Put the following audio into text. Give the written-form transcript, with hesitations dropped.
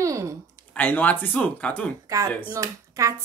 Ay non atis ou, Katou. Yes. Non, Kati.